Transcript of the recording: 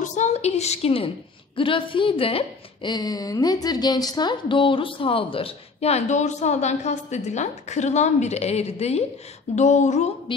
Doğrusal ilişkinin grafiği de nedir gençler? Doğrusaldır. Yani doğrusaldan kastedilen kırılan bir eğri değil, doğru bir